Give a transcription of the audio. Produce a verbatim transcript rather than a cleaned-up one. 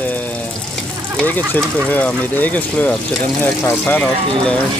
Æggetilbehør og mit æggeslør til den her khao pad også lige lavet.